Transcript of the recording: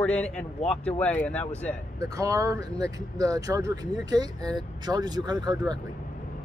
In and walked away, and that was it. The car and the charger communicate, and it charges your credit card directly.